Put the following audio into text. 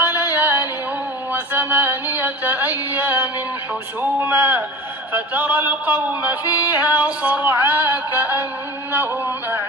ليال وثمانية أيام حسوما فترى القوم فيها صرعى كأنهم.